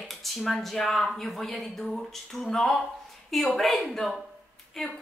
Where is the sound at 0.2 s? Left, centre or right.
Centre.